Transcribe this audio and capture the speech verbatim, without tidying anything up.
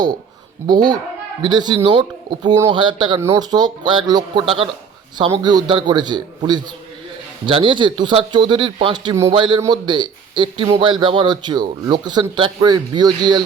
বহু বিদেশি নোট ও পুরনো হাজার টাকার নোট সহ কয়েক লক্ষ টাকার সামগ্রী উদ্ধার করেছে। পুলিশ জানিয়েছে, তুষার চৌধুরীর পাঁচটি মোবাইলের মধ্যে একটি মোবাইল ব্যবহার হচ্ছিল। লোকেশন ট্র্যাক করে বিওজিএল।